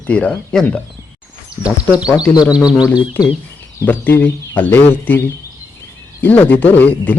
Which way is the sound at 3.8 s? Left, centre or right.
Left.